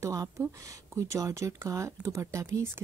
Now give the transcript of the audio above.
तो आप कोई जॉर्जेट का दुपट्टा भी इसके।